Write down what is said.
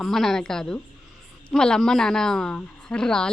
అమ్మ నాన్న కాదు, వాళ్ళ అమ్మ నాన్న.